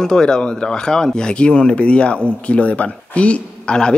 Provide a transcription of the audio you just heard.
Era donde trabajaban y aquí uno le pedía un kilo de pan. Y a la vez